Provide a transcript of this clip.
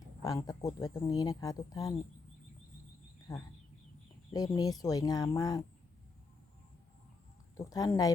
ฝังตะกรุดไว้ตรงนี้นะคะ ทุกท่าน ค่ะ เล่มนี้สวยงามมาก ทุกท่านใด